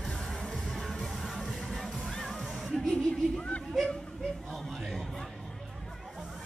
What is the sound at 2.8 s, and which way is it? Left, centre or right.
Music, left.